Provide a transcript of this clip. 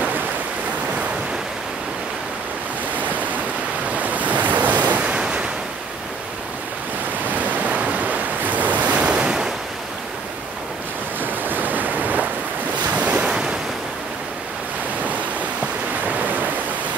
(no speech)